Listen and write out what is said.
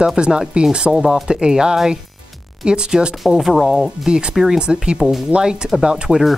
Stuff is not being sold off to AI. It's just overall the experience that people liked about Twitter.